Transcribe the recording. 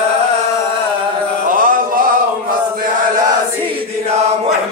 اللهم صل على سيدنا محمد.